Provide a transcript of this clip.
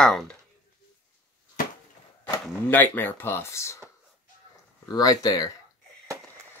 Nightmare Puffs. Right there.